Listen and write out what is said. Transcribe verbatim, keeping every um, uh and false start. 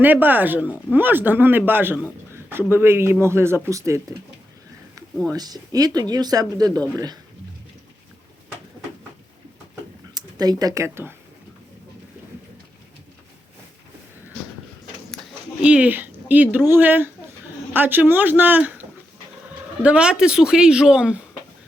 Не бажано. Можна, але не бажано, щоб ви її могли запустити. Ось. І тоді все буде добре. Та й таке то. І, і друге, а чи можна давати сухий жом?